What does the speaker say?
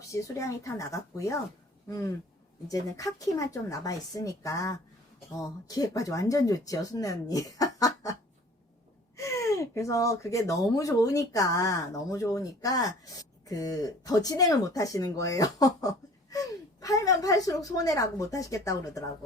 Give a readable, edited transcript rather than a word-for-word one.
없이 수량이 다 나갔고요. 이제는 카키만 좀 남아 있으니까 기획바지 완전 좋지요, 순례 언니. 그래서 그게 너무 좋으니까 더 진행을 못 하시는 거예요. 팔면 팔수록 손해라고 못 하시겠다고 그러더라고.